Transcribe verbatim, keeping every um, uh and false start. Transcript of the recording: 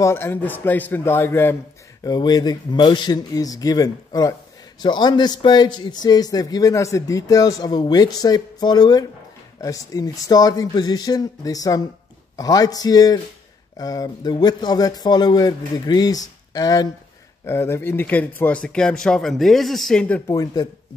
And a displacement diagram uh, where the motion is given. All right. So on this page, it says they've given us the details of a wedge-shaped follower as in its starting position. There's some heights here, um, the width of that follower, the degrees, and uh, they've indicated for us the camshaft. And there's a center point that